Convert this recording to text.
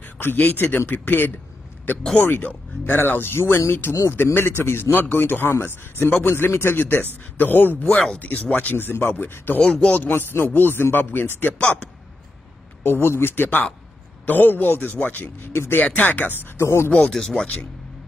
Created and prepared the corridor that allows you and me to move. The military is not going to harm us. Zimbabweans, let me tell you this. The whole world is watching Zimbabwe. The whole world wants to know, will Zimbabweans step up or will we step out? The whole world is watching. If they attack us, the whole world is watching.